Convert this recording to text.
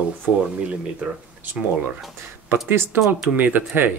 4 millimeter smaller. But this told to me that, hey,